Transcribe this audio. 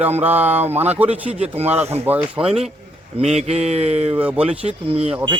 আমরা মানা করেছি যে তোমার এখন বয়স হয়নি। মেয়েকে বলেছি তুমি অপেক্ষা।